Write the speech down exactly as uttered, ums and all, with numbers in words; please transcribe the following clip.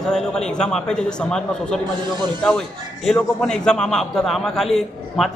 એ લોકો ખાલી એક્ઝામ આપે છે. જે સમાજમાં, સોસાયટીમાં જે લોકો રહેતા હોય એ લોકો પણ એક્ઝામ આમાં આપતા હતા. આમાં ખાલી માત્ર.